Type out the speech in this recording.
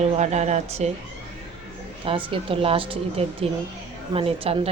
Order আছে। তো আজকে তো লাস্ট ঈদের দিন, মানে চান্দ্রা।